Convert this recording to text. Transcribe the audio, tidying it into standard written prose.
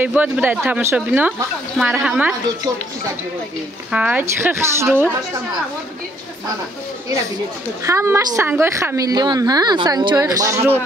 Бод буда, тамошобино, марҳамат. Ҳай, чӣ хел хушрӯ, ҳамаш сангои хамелеон, ҳа, сангчаҳои хушрӯ.